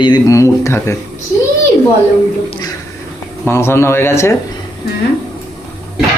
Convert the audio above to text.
যদি মুড থাকে। কি বলো উল্টো? মাংস রান্না হয়ে গেছে। হুম।